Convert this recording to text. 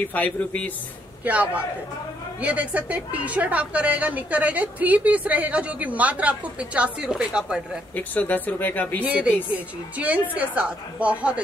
5 rupees. क्या बात है। ये देख सकते हैं टी शर्ट आपका रहेगा, निकर रहेगा, 3 पीस रहेगा जो कि मात्र आपको 85 रुपए का पड़ रहा है। 110 रुपए का 20 से 30। ये देखिए जी, जीन्स के साथ बहुत।